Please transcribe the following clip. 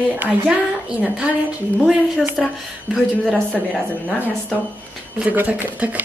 A ja i Natalia, czyli moja siostra, wychodzimy zaraz sobie razem na miasto. Dlatego tak.